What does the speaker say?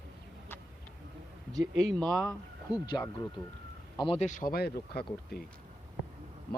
যে এই মা খুব জাগ্রত, আমাদের সবাই রক্ষা করতে।